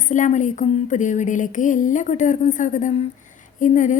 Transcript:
അസ്സലാമു അലൈക്കും. പുതിയ വീഡിയോയിലേക്ക് എല്ലാ കൂട്ടുകാർക്കും സ്വാഗതം. ഇന്നൊരു